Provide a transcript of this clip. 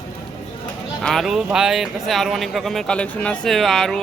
আরও ভাইয়ের কাছে আরও অনেক রকমের কালেকশন আছে। আরও।